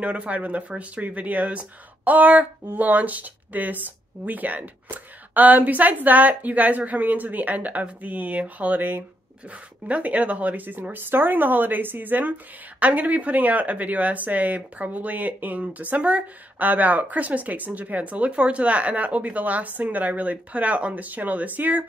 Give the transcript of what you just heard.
Notified when the first three videos are launched this weekend. Besides that, you guys are coming into the end of the holiday, not the end of the holiday season, we're starting the holiday season. I'm going to be putting out a video essay probably in December about Christmas cakes in Japan, so look forward to that, and that will be the last thing that I really put out on this channel this year.